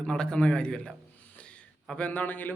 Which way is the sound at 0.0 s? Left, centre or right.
Centre.